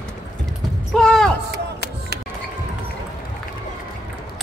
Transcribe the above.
Pass!